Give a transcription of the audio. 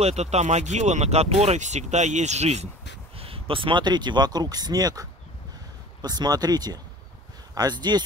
Это та могила, на которой всегда есть жизнь. Посмотрите, вокруг снег. Посмотрите. А здесь